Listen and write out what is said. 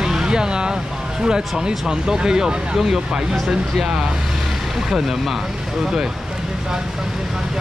你一样啊，出来闯一闯都可以拥有100亿身家啊，不可能嘛，对不对？